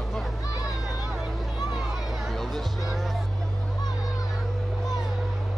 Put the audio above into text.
Beeld is.